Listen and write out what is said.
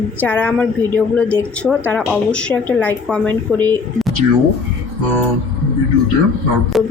যারা আমার ভিডিওগুলো দেখছো তারা অবশ্যই একটা লাইক কমেন্ট করে যেও ভিডিওতে। আর।